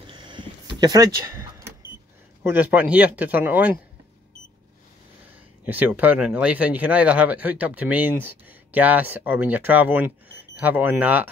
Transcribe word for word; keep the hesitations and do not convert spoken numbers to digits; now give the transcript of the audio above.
Your fridge, hold this button here to turn it on. You'll see it will power into life. Then you can either have it hooked up to mains, gas, or when you're travelling, have it on that.